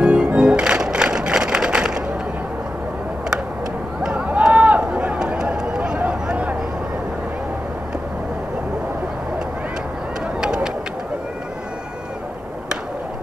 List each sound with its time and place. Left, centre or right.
0.0 s music: centre
4.0 s a sound: centre
10.4 s bird: centre